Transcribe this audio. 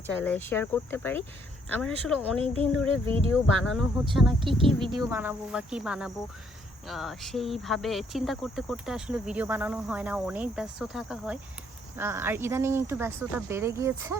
চাইলে শেয়ার করতে পারি। আমার আসলে অনেক দিন ধরে ভিডিও বানানো হচ্ছে না, কি কি ভিডিও বানাবো বা কি বানাবো সেইভাবে চিন্তা করতে করতে আসলে ভিডিও বানানো হয় না, অনেক ব্যস্ত থাকা হয়। আর ইদানিং একটু ব্যস্ততা বেড়ে গিয়েছে।